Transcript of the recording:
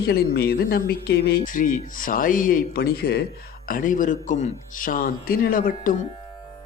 மீது நம்பிக்கை வை. ஸ்ரீ சாயியை பணிக. அனைவருக்கும் சாந்தி நிலவட்டும்.